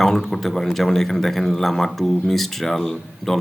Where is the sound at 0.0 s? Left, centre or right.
Centre.